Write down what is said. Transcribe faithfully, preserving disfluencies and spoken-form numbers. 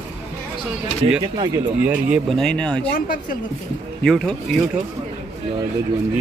ये कितना किलो? यार ये बनाई ना आज। ये उठो, ये उठो।